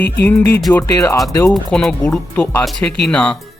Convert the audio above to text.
ইন্ডি জোটের আদৌ কোনো গুরুত্ব আছে কি না?